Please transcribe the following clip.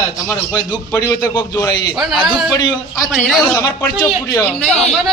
તમારે કોઈ દુઃખ પડ્યું હોય તો કોક જોરાઈએ. આ દુઃખ પડ્યું આ તમારે પરચો પડ્યો. એમ નહીં.